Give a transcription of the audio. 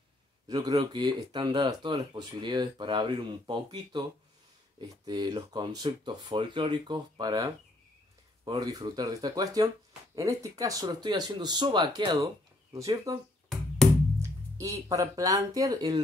Yo creo que están dadas todas las posibilidades para abrir un poquito los conceptos folclóricos para poder disfrutar de esta cuestión. En este caso lo estoy haciendo sobaqueado, ¿no es cierto? Y para plantear el